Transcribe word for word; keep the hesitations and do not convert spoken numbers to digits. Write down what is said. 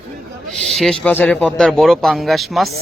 শেষ বাজারে পদ্মার বড় পাঙ্গাস মাছ।